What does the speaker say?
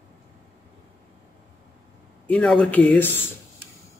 In our case,